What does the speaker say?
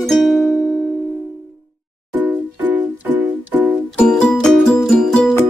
(no speech)